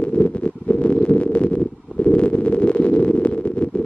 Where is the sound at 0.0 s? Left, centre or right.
Left.